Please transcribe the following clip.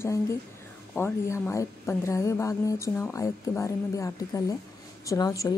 जाएंगे। और ये हमारे 15वें भाग में चुनाव आयोग के बारे में भी आर्टिकल है, चुनाव चोरी।